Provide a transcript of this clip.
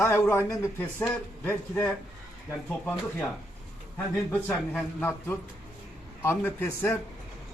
Ewro ameyme pêser, belkî de, yanî toplandık ya, hem hên biçen hem nat dot. Ameyme pêser,